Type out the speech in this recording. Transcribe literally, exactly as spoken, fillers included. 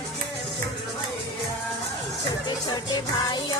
छोटे छोटे भाई।